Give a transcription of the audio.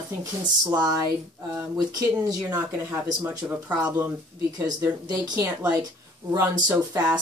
Nothing can slide. With kittens, you're not going to have as much of a problem because they can't like run so fast.